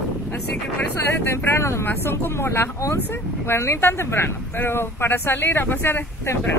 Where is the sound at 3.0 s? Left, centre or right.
Left.